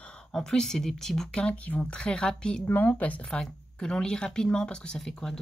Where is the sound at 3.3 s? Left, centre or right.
Centre.